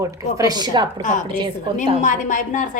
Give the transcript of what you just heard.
ఫ్రెష్గా అప్పటికప్పుడు చేసుకొని మేము మాది మహబూబ్నగర్.